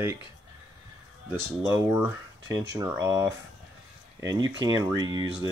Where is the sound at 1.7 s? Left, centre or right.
Centre.